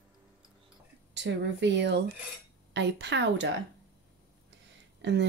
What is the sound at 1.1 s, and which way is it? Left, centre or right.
Speech, right.